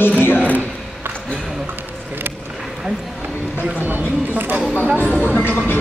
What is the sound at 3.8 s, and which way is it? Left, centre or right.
Speech, right.